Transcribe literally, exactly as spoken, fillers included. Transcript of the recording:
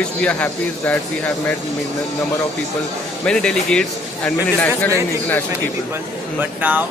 We are happy is that we have met number of people, many delegates and many national and international people. But now.